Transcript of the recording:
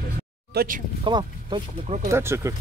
Touch, come on, touch the crocodile. Touch the.